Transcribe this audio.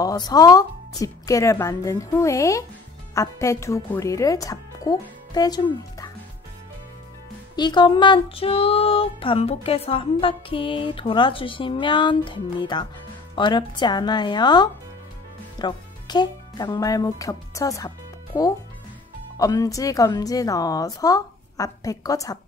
넣어서 집게를 만든 후에 앞에 두 고리를 잡고 빼줍니다. 이것만 쭉 반복해서 한 바퀴 돌아주시면 됩니다. 어렵지 않아요. 이렇게 양말목 겹쳐 잡고 엄지검지 넣어서 앞에 거 잡고.